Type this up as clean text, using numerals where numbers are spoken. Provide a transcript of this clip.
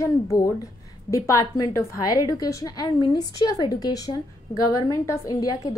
Board, Department of Higher Education and Ministry of Education, Government of India के।